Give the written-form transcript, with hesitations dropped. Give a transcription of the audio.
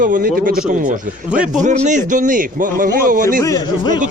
Вони тобі Порушується. Допоможуть. Ви Так звернись до них. Можливо, вони ви складуть.